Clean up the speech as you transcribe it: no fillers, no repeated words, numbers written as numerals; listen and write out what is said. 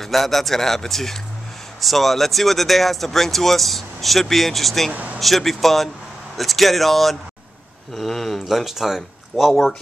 If not, that's gonna happen to you. So let's see what the day has to bring to us. Should be interesting. Should be fun. Let's get it on. Lunchtime. While working.